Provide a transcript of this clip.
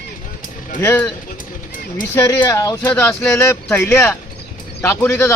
हे विषारी औषध असलेले थैल्या टाकून इथं.